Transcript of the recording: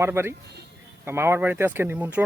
বাড়ি, মামার বাড়িতে আজকে নিমন্ত্রণ।